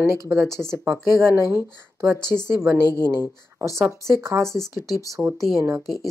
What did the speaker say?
डालने के बाद अच्छे से पकेगा नहीं तो अच्छे से बनेगी नहीं। और सबसे खास इसकी टिप्स होती है ना कि।